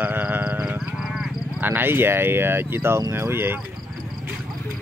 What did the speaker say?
Anh ấy về Tri Tôn nha quý vị.